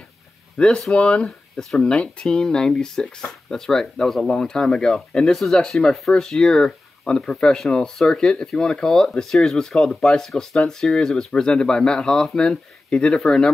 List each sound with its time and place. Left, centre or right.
0.6 s speech: centre
5.3 s speech: centre
5.6 s speech: centre